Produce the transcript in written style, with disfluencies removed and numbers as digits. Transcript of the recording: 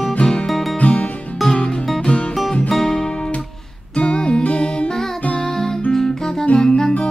토요일마다 가던 한강.